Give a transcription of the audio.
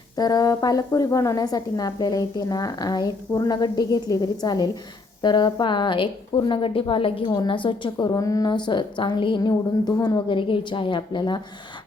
तर पालकपुरी बनवण्यासाठी ना आपल्याला इथे ना एक पूर्ण गड्डी घेतली तरी चालेल. तर एक पूर्ण गड्डी पालक घेऊन ना स्वच्छ करून चांगली निवडून धुवून वगैरे घ्यायची आहे आपल्याला.